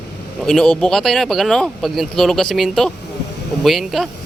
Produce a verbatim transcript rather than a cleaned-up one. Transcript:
Inuubo ka tayo na pag ano, pag tutulog ka simento, ubuhin ka.